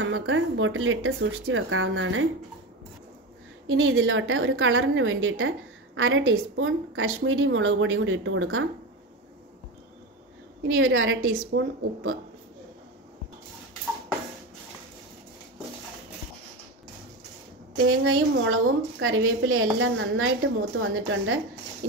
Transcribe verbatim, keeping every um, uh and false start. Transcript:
നമുക്ക് ബോട്ടിലിട്ട് സൂക്ഷിച്ച് വെക്കാവുന്നതാണ്. ഇനി ഇതിലോട്ട് ഒരു കളറിന് വേണ്ടിയിട്ട് അര ടീസ്പൂൺ കാശ്മീരി മുളക് പൊടിയും കൂടി ഇട്ട് കൊടുക്കാം. ഇനി ഒരു അര ടീസ്പൂൺ ഉപ്പ്. തേങ്ങയും മുളകും കറിവേപ്പിലയും എല്ലാം നന്നായിട്ട് മൂത്ത് വന്നിട്ടുണ്ട്.